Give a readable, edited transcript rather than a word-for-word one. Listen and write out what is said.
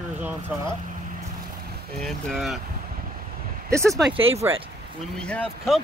On top. And this is my favorite. When we have company.